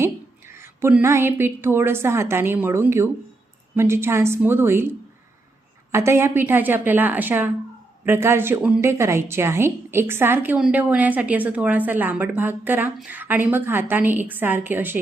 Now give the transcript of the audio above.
पुन्हा हे पीठ थोडंसं हाताने मळून घेऊ, म्हणजे छान स्मूथ होईल. आता या पिठाचे आपल्याला अशा प्रकारचे उंडे करायचे आहे. एकसारखे उंडे होण्यासाठी असं थोडासा लांबट भाग करा आणि मग हाताने एकसारखे असे.